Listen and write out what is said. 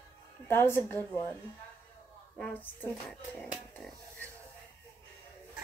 That was a good one. That's the part.